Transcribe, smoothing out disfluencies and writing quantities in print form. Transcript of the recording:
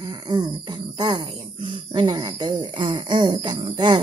Ơ, tăng ta yang. Mơnă tơ, ơ, tăng ta.